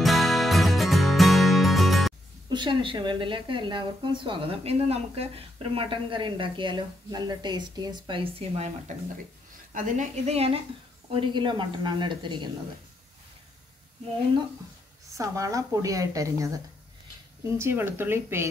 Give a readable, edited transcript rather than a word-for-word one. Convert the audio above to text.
ഉഷ നിഷ വേൾഡിലേക്ക് എല്ലാവർക്കും സ്വാഗതം. ഇന്ന് നമുക്ക് ഒരു മട്ടൺ കറി ഉണ്ടാക്കിയാലോ? നല്ല ടേസ്റ്റിയും സ്പൈസിയുമായ മട്ടൺ കറി. അതിന് ഇത് ഞാൻ 1 കിലോ മട്ടണാണ് എടുത്തിരിക്കുന്നത്. 3 സവാള പൊടിയായിട്ടരിഞ്ഞത്, ഇഞ്ചി വെളുത്തുള്ളി പേസ്റ്റ്.